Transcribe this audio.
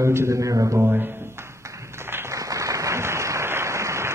Go to the mirror, boy.